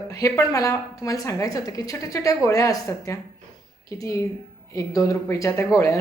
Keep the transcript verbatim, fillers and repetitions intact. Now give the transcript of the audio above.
हे पण मला तुम्हाला सांगायचं होतं की छोट्या छोट्या गोळ्या असतात त्या, किती एक दोन रुपयाच्या त्या गोळ्या.